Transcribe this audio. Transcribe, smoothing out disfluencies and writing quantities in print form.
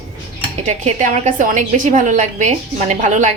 এটা খেতে আমার কাছে অনেক বেশি ভালো লাগবে, মানে ভালো লাগে।